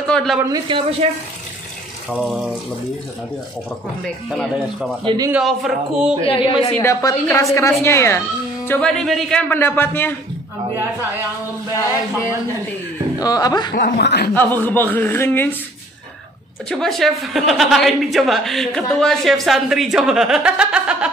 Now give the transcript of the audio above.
Kalau 8 menit kenapa, Chef? Kalau lebih nanti overcook. Kan ada yang suka makan. Jadi nggak overcook, jadi masih dapat keras-kerasnya ya. Coba diberikan pendapatnya. Biasa yang lembek banget. Oh, apa? Kelamaan. Apa kebangetan? Coba Chef. Ini coba ketua Chef Santri coba.